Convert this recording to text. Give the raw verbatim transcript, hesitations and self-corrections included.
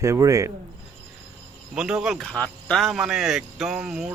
Favourite. বন্ধুসকল, ঘাটা মানে একদম মোৰ।